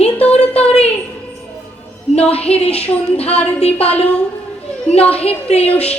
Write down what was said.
তোর তরে? নহে রে সন্ধ্যার দীপালো, নহে প্রেয়সী।